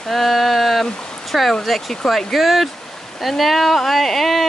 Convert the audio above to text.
Trail was actually quite good, and now I